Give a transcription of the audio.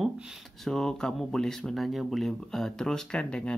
So kamu boleh sebenarnya boleh teruskan dengan.